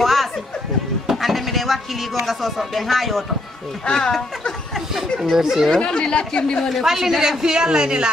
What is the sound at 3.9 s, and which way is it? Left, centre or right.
Speech, centre.